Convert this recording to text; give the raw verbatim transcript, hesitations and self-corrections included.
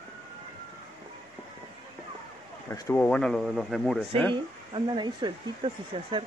Estuvo bueno lo de los lemures, ¿eh? Sí, andan ahí sueltitos y se acercan.